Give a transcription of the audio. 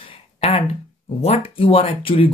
And what you are actually